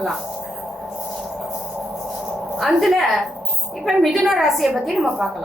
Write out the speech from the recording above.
அதுல இப்ப மிதுன ராசியை பத்தி நம்ம பார்க்கலாம்.